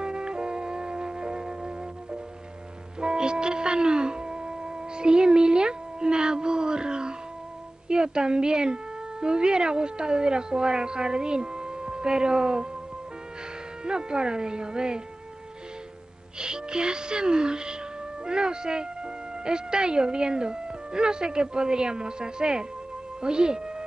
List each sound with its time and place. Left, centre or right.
0.0 s music: right
7.9 s speech: right
13.8 s speech: right
16.3 s speech: right